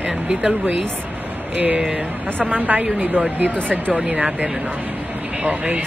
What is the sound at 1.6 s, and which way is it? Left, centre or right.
A woman's voice, right.